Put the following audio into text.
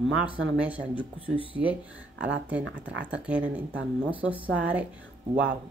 Maarsana meeshaan jig kusoo siiyey alaabteena catar catarkeenana intaan noo soo saaray. Wow.